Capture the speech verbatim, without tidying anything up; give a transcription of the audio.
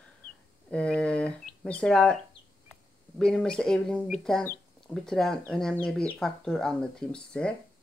Ee, mesela benim mesela evliliğimi biten, bitiren önemli bir faktör anlatayım size.